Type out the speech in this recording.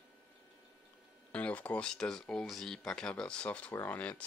And of course it has all the Packard Bell software on it.